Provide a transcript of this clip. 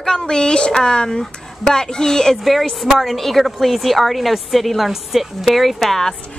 On leash, but he is very smart and eager to please. He already knows sit. He learns sit very fast.